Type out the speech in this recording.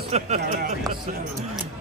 Start out with 7.